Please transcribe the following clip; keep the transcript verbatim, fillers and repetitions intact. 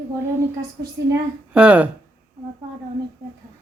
ঘরে অনেক কাজ করছি না, হ্যাঁ। আমার পাটা অনেক ব্যথা।